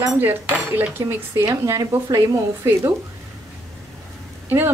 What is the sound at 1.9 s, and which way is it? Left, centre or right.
Speech, right.